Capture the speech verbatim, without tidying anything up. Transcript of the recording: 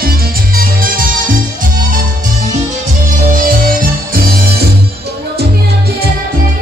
Colombia tierra.